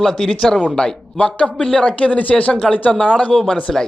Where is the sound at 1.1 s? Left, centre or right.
Left.